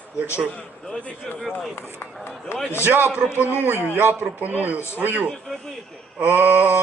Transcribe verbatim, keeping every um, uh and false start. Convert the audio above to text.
Якщо Давайте що зробити. Давайте я пропоную, я пропоную свою. Що зробити. Е,